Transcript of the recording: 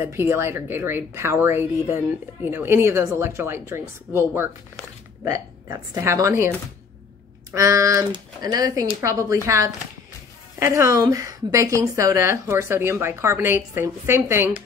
Pedialyte or Gatorade, Powerade even, you know, any of those electrolyte drinks will work, but that's to have on hand. Another thing you probably have at home, baking soda or sodium bicarbonate, same thing.